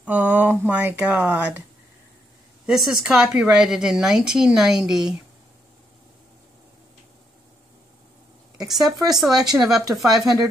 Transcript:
Oh my God. This is copyrighted in 1990. Except for a selection of up to 500